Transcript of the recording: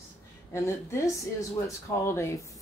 And that this is what's called a